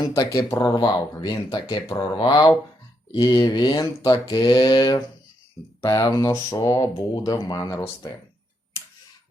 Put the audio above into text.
Таки прорвав. Він таки прорвав. І він таки, певно, що буде в мене рости.